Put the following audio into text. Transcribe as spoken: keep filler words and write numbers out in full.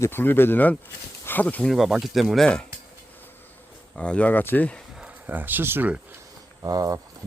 블루베리는 하도 종류가 많기 때문에 아, 이와 같이 아, 실수를 아,